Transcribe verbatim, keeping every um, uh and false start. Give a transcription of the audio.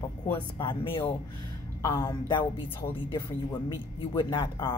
Of course, by mail, um, that would be totally different. You would meet, you would not, um,